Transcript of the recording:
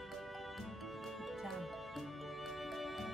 ใช่